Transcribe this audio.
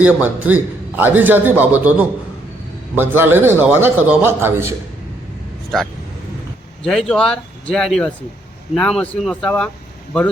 મંત્રી આદિજાતિ બાબતોનું મંત્રાલયને રવાના કરવામાં આવી છે. સ્ટાર્ટ. જય જોહાર, જય આદિવાસી. નામ અશ્વિન વસાવા, ભરૂચ.